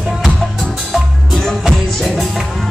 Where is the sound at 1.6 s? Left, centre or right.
Centre.